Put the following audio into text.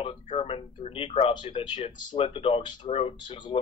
To determine through necropsy that she had slit the dog's throat. It was a little